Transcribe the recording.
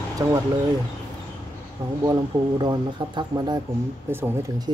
จังหวัดเลย หนองบัวลำพูอุดรนะครับ ทักมาได้ผมไปส่งให้ถึงที่